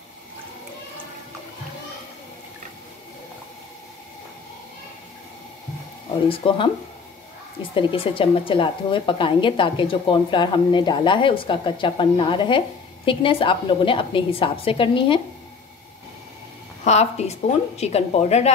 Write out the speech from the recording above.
और इसको हम इस तरीके से चम्मच चलाते हुए पकाएंगे ताकि जो कॉर्नफ्लावर हमने डाला है उसका कच्चापन ना रहे। थिकनेस आप लोगों ने अपने हिसाब से करनी है। Half teaspoon chicken powder.